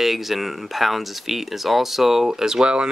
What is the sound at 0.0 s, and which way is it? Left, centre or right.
Speech, centre.